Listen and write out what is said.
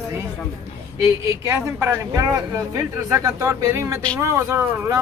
Sí. ¿Y qué hacen para limpiar los filtros? ¿Sacan todo el piedrín, meten nuevo, solo los lavan?